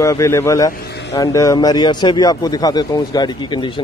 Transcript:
Available है। And मैं rear से भी आपको दिखा देता हूँ इस गाड़ी की कंडीशन।